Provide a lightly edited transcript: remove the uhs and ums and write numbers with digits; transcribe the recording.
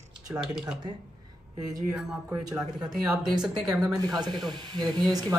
चला के दिखाते हैं। ये जी हम आपको ये चला के दिखाते हैं, आप देख सकते हैं, कैमरा मैन दिखा सके तो। ये देखिए, ये इसकी।